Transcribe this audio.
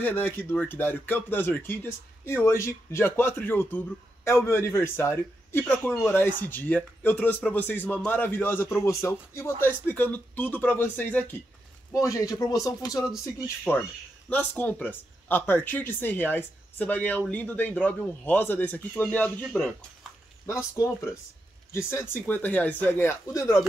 Renan aqui do Orquidário Campo das Orquídeas e hoje, dia 4 de outubro, é o meu aniversário e para comemorar esse dia eu trouxe para vocês uma maravilhosa promoção e vou estar explicando tudo para vocês aqui. Bom, gente, a promoção funciona da seguinte forma. Nas compras, a partir de R$ 100, você vai ganhar um lindo Dendrobium rosa desse aqui, flameado de branco. Nas compras de R$ 150, você vai ganhar o Dendrobium